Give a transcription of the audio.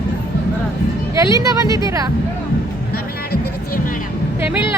ಎಲ್ಲಿಂದ ಬಂದಿದ್ದೀರಾ? ತಮಿಳ್ನಾಡು, ತಿರುಚಿ ಮೇಡಮ್. ತಮಿಳ್ನಾಡು.